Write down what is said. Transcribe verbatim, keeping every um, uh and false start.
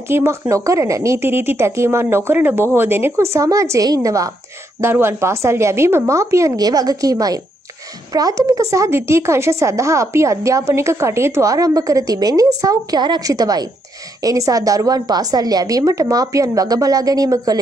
තැකීමක් නොකරන, නීති රීති තැකීමක් නොකරන බොහෝ දෙනෙකු සමාජයේ ඉන්නවා. දරුවන් පාසල් යැවීම මාපියන්ගේ වගකීමයි. ප්‍රාථමික සහ ද්විතීයික අංශ සඳහා අපි අධ්‍යාපනික කටයුතු ආරම්භ කර තිබෙන්නේ සෞඛ්‍ය ආරක්ෂිතවයි. ඒ නිසා දරුවන් පාසල් යැවීමට මාපියන් වග බලා ගැනීම කළ.